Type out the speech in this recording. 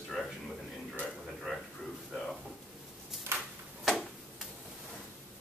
Direction with a direct proof, though.